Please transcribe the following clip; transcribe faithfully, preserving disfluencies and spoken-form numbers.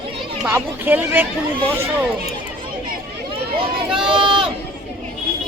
বাবু খেলবে, এক্ষুনি বসো।